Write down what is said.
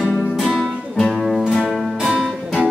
(no speech)